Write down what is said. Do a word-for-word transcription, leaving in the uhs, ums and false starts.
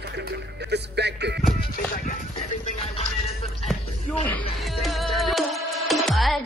Perspective. Yo.